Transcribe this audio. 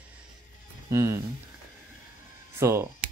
うん。そう。